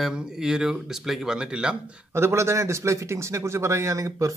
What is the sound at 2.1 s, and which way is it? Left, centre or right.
Speech, right.